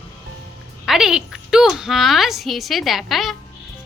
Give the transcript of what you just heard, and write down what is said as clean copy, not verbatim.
আরে একটু হাস, হেসে দেখা।